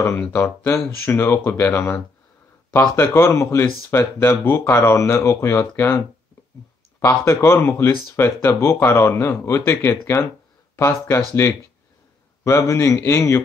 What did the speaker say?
Tortdi, shuni o'qib beraman. Paxtakor muxlis sifatida bu qarorni o'ta ketgan pastkashlik va buning eng.